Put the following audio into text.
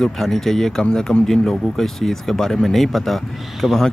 उठानी चाहिए। कम से कम जिन लोगों को इस चीज़ के बारे में नहीं पता कि वहाँ।